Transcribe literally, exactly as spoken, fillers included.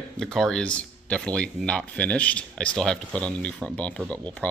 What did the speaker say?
The car is definitely not finished. I still have to put on the new front bumper, but we'll probably